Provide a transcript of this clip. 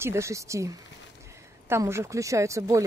До 6. Там уже включаются более